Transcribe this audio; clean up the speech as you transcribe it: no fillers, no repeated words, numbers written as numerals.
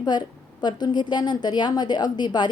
भर परतून घेतल्यानंतर यामध्ये अगदी बारीक.